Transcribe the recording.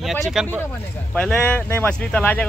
यहाँ चिकन पहले नहीं, मछली तला जाएगा।